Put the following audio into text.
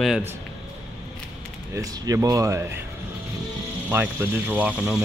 It's your boy, Mike the Digital Aqua Nomad.